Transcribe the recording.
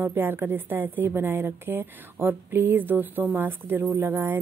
और प्यार का रिश्ता ऐसे ही बनाए रखें। और प्लीज़ दोस्तों मास्क ज़रूर लगाएं।